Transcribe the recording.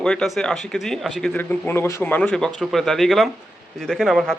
Wait আছে 80 KG, 80 কেজির একজন পূর্ণবয়স্ক মানুষ। এই বক্সটার উপরে দাঁড়িয়ে গেলাম। এই যে দেখেন আমার হাত।